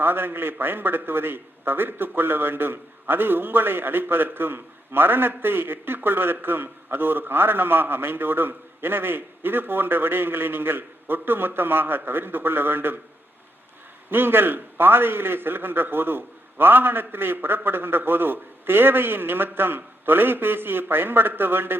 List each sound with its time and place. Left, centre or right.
0.0 s a man's voice: right
14.1 s a man's voice: right